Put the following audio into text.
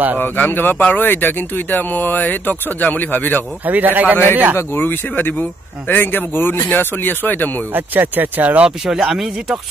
গান গাব পাৰো এতিয়া, কিন্তু এতিয়া মই এই টকশ্বত যাম বুলি ভাবি থাকো। ভাবি থাকা, এতিয়া নেলিয়া? গৰু বিচাৰিবা দিব, এই এনেকে গৰু নিচিনা চলি আছো এতিয়া ময়ো। আচ্ছা, ৰ পিছে হ'লে আমি যি টক।